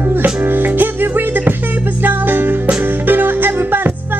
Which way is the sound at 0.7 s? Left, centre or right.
Right.